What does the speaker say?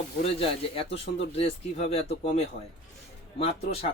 ভরে যায় যে এত সুন্দর ড্রেস কিভাবে এত কমে হয়। মাত্র।